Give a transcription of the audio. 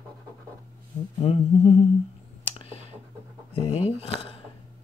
R.